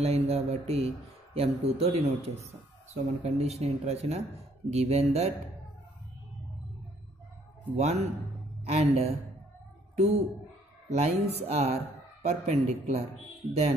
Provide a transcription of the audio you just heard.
Line కాబట్టి M2తో denote చేస్తాం. So మన కండిషన్ ఏంటి రచన? Given that 1 and 2 lines are perpendicular, then.